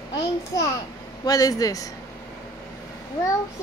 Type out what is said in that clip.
What is this?